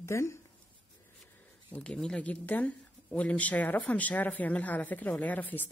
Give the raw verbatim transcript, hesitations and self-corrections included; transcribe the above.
جدا وجميلة جدا، واللي مش هيعرفها مش هيعرف يعملها على فكرة ولا يعرف.